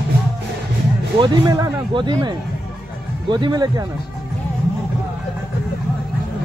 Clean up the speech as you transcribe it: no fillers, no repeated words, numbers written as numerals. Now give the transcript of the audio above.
गोदी में लाना, गोदी में, गोदी में लेके आना।